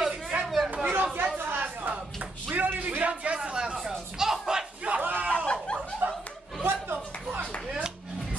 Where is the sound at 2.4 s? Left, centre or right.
Right.